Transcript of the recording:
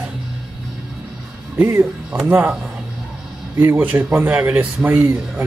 И ей очень понравились мои